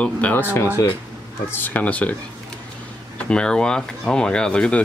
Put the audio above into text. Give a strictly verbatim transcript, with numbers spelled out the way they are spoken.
That looks kind of sick. That's kind of sick. Marowak. Oh my god, look at the